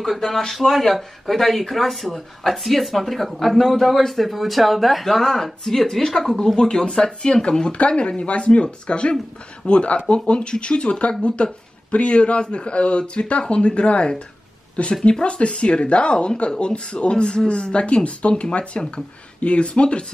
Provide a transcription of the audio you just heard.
Когда нашла я, когда ей красила, а цвет, смотри, какой глубокий. Одно удовольствие получала, да? Да, цвет, видишь, какой глубокий, он с оттенком, вот камера не возьмет, скажи, вот, а он чуть-чуть вот как будто при разных цветах он играет. То есть это не просто серый, да, он с таким, с тонким оттенком. И смотрится.